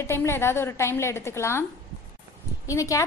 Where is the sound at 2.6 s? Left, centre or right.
Left.